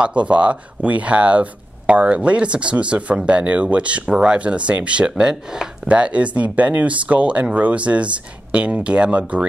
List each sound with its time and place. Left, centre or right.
0.0 s speech: right